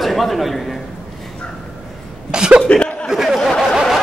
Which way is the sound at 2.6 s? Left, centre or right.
Centre.